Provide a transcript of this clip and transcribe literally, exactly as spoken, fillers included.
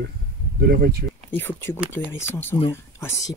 de la voiture. Il faut que tu goûtes le hérisson sans Non. rire. Ah si.